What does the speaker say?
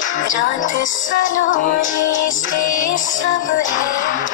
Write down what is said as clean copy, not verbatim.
रात सलोनी से सब है।